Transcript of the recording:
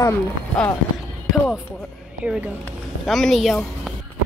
Pillow fort. Here we go. I'm gonna yell.